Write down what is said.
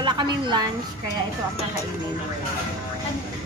Wala kaming lunch, kaya ito ang kakainin.